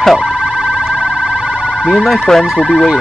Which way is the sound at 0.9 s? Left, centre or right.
Right.